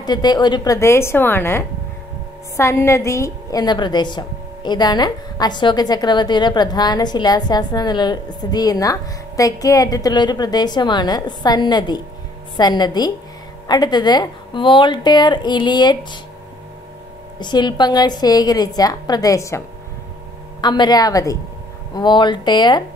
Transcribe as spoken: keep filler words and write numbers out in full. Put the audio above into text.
അറ്റത്തെ ഒരു പ്രദേശമാണ് സന്നദ്ധി എന്ന പ്രദേശം. ഇതാണ് അശോക ചക്രവർത്തിയുടെ പ്രധാന ശിലാശാസന നില സ്ഥിതി ചെയ്യുന്ന തെക്കേ അറ്റത്തുള്ള ഒരു പ്രദേശമാണ് സന്നദ്ധി. സന്നദ്ധി. അടുത്തത് വോൾട്ടയർ ഇലിയറ്റ് ശില്പങ്ങൾ ശേഖരിച്ച പ്രദേശം അമരാവതി. വോൾട്ടയർ.